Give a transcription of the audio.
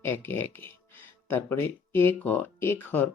একে একে। তারপরে এক, এক হর।